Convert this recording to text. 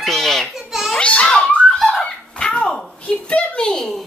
Ow! He bit me!